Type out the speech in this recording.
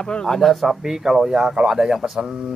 Ada sapi kalau ada yang pesan.